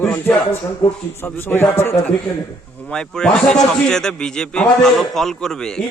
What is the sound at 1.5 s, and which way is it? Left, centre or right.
Speech, left.